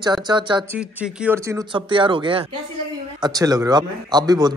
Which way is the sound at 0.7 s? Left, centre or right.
Centre.